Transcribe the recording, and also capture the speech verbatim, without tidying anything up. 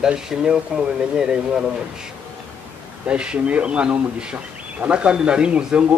Ndayishimiye uko mubimenyereye, umwana w'umugisha. Ndayishimiye umwana w'umugisha. Nta n'akandi nari nkuze ngo.